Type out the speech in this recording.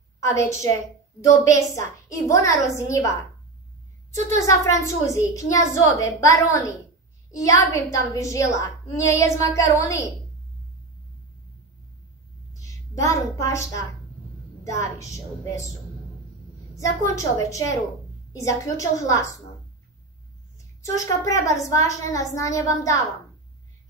А вец ше до беса и вона розгнїва. Цо то за Французи, князове, барони? Як бим там вижила, нє єсц макарони? Барон Пашта дави ше у бесу. Закончел вечеру и заключел гласно: Цошка пребарз важне на знанє вам давам.